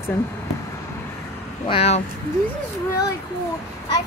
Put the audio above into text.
Wow. This is really cool. I